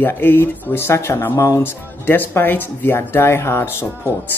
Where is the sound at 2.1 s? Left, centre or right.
Left.